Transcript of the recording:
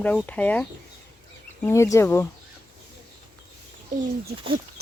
আমরা উঠায়া নিয়ে যাব। এই যে।